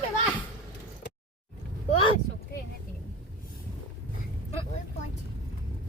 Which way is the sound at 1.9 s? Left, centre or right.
Left.